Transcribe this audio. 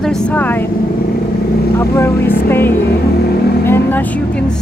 Other side of where we're staying, and as you can